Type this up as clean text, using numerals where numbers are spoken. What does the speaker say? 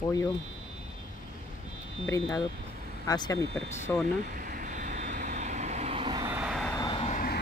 Apoyo brindado hacia mi persona.